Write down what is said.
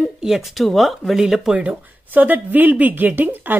X2வா வெளியில போயிடும். So that we'll be getting.